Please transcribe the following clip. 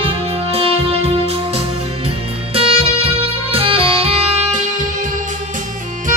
(no speech)